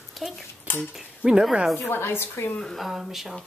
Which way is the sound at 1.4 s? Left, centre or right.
Centre.